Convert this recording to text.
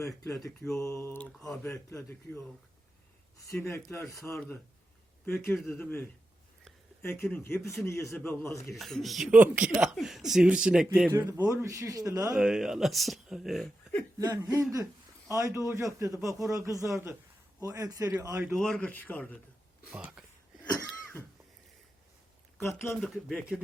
Bekledik yok, ha bekledik yok. Sinekler sardı. Bekir dedi mi? Ekinin hepsini yese ben vazgeçtim dedi. Yok ya. Sivrisinek değil mi? Bitirdi, boynum şişti lan. Ay anasını. Lan hindi ay doğacak dedi. Bak ora kızardı. O ekseri ay doğar çıkar dedi. Bak. Katlandık Bekir.